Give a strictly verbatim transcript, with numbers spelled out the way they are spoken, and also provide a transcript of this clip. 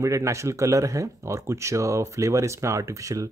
Limited natural colour है और कुछ फ्लेवर इसमें आर्टिफिशियल।